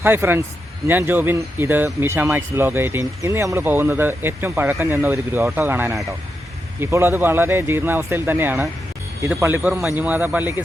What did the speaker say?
Hi friends, ഞാൻ ജോബിൻ. ഇത് Misha max blog 18. ഇന്ന് നമ്മൾ പോകുന്നത് ഏറ്റവും പഴക്കം ചെന്ന ഒരു ഗ്രോട്ടോ കാണാനാട്ടോ. ഇപ്പോൾ അത് വളരെ ജീർണാവസ്ഥയിൽ തന്നെയാണ്. ഇത് പള്ളിപ്പുറം മഞ്ഞുമാതാ പള്ളിക്ക്